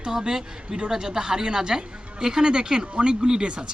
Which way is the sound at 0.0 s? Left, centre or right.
Centre.